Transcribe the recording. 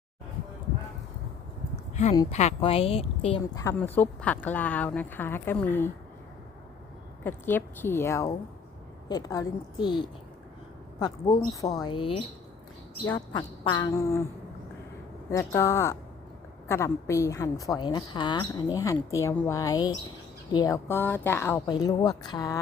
หั่นผักไว้เตรียมทำซุปผักลาวนะคะ ก็มี กระเจี๊ยบเขียว เห็ดออรินจิ ผักบุ้งฝอย ยอดผักปัง แล้วก็ กระหล่ำปีหั่นฝอยนะคะ อันนี้หั่นเตรียมไว้ เดี๋ยวก็จะเอาไปลวกค่ะ